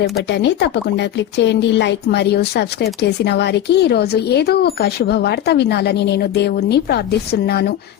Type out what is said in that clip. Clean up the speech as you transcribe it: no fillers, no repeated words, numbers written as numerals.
బటన్ని తప్పకుండా క్లిక్ చేయండి. లైక్ మరియు సబ్స్క్రైబ్ చేసిన వారికి ఈ రోజు ఏదో ఒక శుభవార్త వినాలని నేను దేవుణ్ణి ప్రార్థిస్తున్నాను.